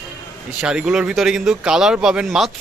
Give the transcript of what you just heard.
এই শাড়িগুলোর ভিতরে কিন্তু কালার পাবেন মাত্র।